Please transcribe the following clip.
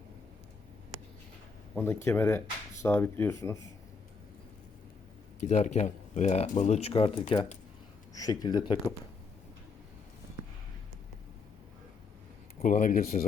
Onu da kemere sabitliyorsunuz. Giderken veya balığı çıkartırken şu şekilde takıp kullanabilirsiniz.